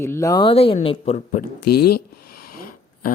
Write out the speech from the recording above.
இல்லாத என்னை பொருட்படுத்தி.